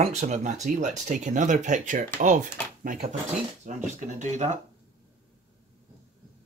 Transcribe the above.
Drunk some of my tea, let's take another picture of my cup of tea. So I'm just going to do that.